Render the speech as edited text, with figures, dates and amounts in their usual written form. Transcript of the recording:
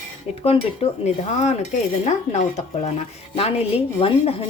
ಇಟ್ಕೊಂಡ್ಬಿಟ್ಟು ನಿಧಾನಕ್ಕೆ ಇದನ್ನು ನಾವು ತಕ್ಕೊಳ್ಳೋಣ. ನಾನಿಲ್ಲಿ ಒಂದು.